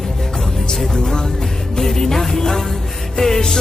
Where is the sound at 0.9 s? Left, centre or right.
Left.